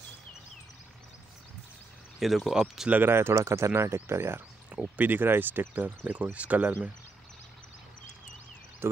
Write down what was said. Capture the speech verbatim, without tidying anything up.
ये देखो अब लग रहा है थोड़ा खतरनाक ट्रैक्टर यार, ओपी दिख रहा है इस ट्रैक्टर, देखो इस कलर में। तो।